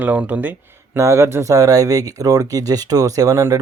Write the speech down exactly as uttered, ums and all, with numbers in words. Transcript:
ఉంటుంది. నాగార్జున సాగర్ హైవే రోడ్కి just seven hundred.